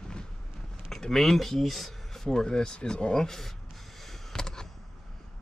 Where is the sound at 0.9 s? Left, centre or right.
Centre.